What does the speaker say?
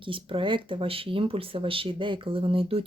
Якісь проекти, ваші імпульси, ваші ідеї, коли вони йдуть.